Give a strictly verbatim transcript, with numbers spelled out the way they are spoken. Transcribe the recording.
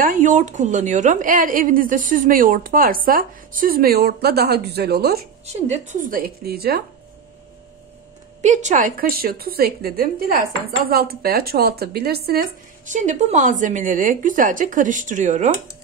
Ben yoğurt kullanıyorum. Eğer evinizde süzme yoğurt varsa süzme yoğurtla daha güzel olur. Şimdi tuz da ekleyeceğim. Bir çay kaşığı tuz ekledim. Dilerseniz azaltıp veya çoğaltabilirsiniz. Şimdi bu malzemeleri güzelce karıştırıyorum.